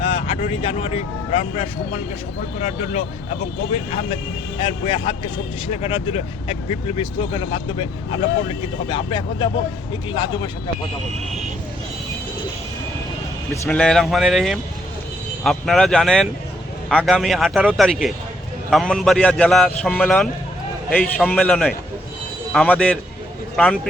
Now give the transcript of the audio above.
18ই জানুয়ারি ব্রাহ্মণবাড়িয়া সম্মেলনকে সফল করার জন্য এবং কবির আহমেদ এর বইয়ের হাতকে শক্তিশালী করার জন্য এক বিপ্লবী স্লোগানের মাধ্যমে আমরা পরিলক্ষিত হবে। আমরা এখন যাব ইকলিল আজমের সাথে কথা বলবো। বিসমিল্লাহির রহমানির রহিম। আপনারা জানেন আগামী 18 তারিখে ব্রাহ্মণবাড়িয়া জেলা সম্মেলন। এই সম্মেলনে আমাদের প্রাণপ্রিয়।